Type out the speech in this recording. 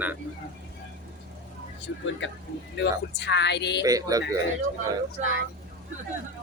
ชุดเพิ่นกับเรียกว่าคุณชายเด้ เป๊ะเหลือเกิน คุณชาย.